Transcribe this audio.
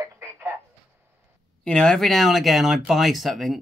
You know, every now and again I buy something.